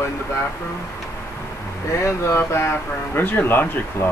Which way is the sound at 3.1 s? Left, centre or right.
Left.